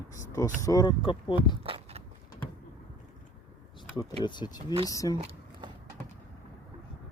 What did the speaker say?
140 капот. 138.